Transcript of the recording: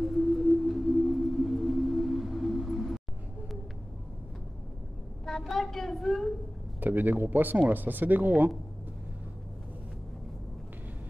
Papa, t'as vu? T'as vu des gros poissons là, ça c'est des gros, hein.